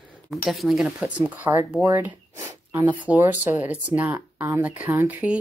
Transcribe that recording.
I'm definitely going to put some cardboard on the floor so that it's not on the concrete.